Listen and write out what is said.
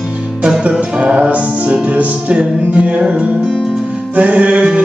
But the past's a distant mirror. There.